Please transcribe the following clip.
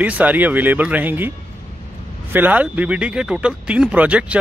सारी अवेलेबल रहेंगी। फिलहाल बीबीडी के टोटल 3 प्रोजेक्ट।